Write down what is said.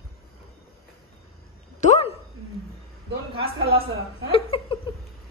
दोन. दोन घास खाल्ला असता.